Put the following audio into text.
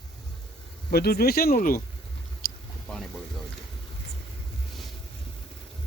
બધું જોઈશે ને ઓલું? પાણી બળી જવું.